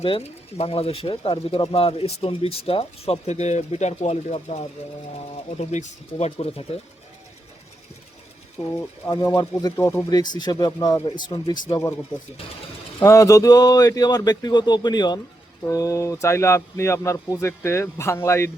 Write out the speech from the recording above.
বাংলাদেশে, তার ভিতর আপনার স্টোন ব্রিক্সটা সব থেকে বেটার কোয়ালিটির আপনার auto bricks provide করে থাকে। তো আমি আমার project auto bricks হিসেবে আপনার স্টোন ব্রিক্স ব্যবহার করতেছি। যদিও এটি আমার ব্যক্তিগত ওপিনিয়ন, তো চাইলে আপনি আপনার প্রজেক্টে বাংলা ইট।